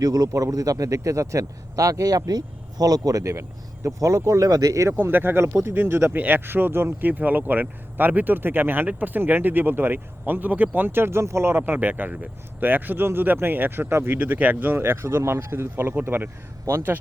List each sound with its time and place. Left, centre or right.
0.0 s a man's voice: right
4.9 s speech: right
14.2 s speech: right